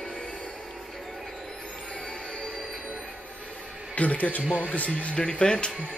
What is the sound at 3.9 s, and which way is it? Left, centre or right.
Speech, left.